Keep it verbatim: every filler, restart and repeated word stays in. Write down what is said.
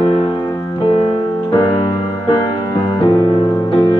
(no speech)